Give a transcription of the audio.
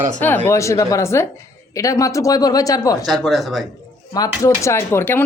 হ্যাঁ, বয়সের ব্যাপার আছে। এটা মাত্র কয় পর ভাই? 4 পর? 4 পরে আছে ভাই। মাত্র 4 পর। কেমন?